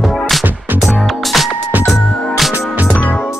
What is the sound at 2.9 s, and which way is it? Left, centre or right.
Music, left.